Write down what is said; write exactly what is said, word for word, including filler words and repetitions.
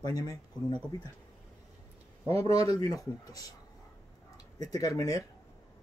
Acompáñame con una copita. Vamos a probar el vino juntos. Este Carmener.